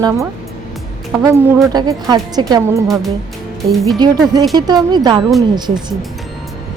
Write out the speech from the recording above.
মা আবার মুড়োটাকে খাচ্ছে কেমনভাবে। এই ভিডিওটা দেখে তো আমি দারুণ হেসেছি।